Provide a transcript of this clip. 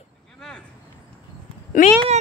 مين؟